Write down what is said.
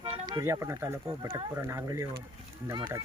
ಪಿರಿಯಾಪಟ್ಟಣ ತಾಲೂಕು ಬೆಟ್ಟದಪುರ ನಾಗರಳ್ಳಿ ಇಂದ ಮಾತಾಡ್ತೀನಿ.